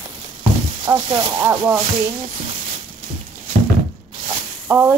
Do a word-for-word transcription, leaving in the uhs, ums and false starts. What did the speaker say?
Also at Walgreens. All